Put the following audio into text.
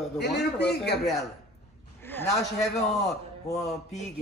The little pig, Gabriela. Now she have a pig.